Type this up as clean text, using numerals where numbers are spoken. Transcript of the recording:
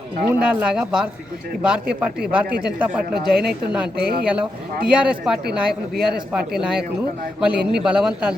గూండాల్లాగా భారతీయ జనతా పార్టీలో జాయిన్ అవుతున్నా అంటే ఇలా టీఆర్ఎస్ పార్టీ నాయకులు, బీఆర్ఎస్ పార్టీ నాయకులు వాళ్ళు ఎన్ని బలవంతాలు.